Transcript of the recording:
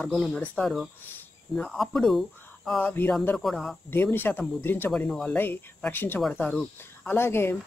మార్గంలో నడుస్తారో అప్పుడు వీరందరూ కూడా దేవుని చేత ముద్రించబడిన వాళ్ళై రక్షించబడతారు. అలాగే.